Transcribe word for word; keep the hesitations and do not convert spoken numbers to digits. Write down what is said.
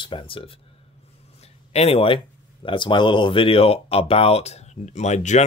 Expensive. Anyway, that's my little video about my general.